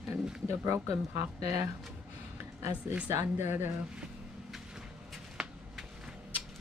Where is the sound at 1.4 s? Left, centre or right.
Right.